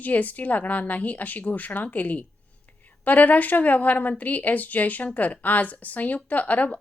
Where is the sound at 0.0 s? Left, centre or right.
Left.